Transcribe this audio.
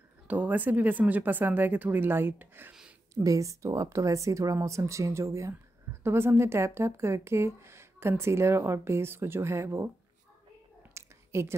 तो वैसे भी वैसे मुझे पसंद है कि थोड़ी लाइट बेस, तो अब तो वैसे ही थोड़ा मौसम चेंज हो गया। तो बस हमने टैप टैप करके कंसीलर और बेस को जो है वो एक जगह।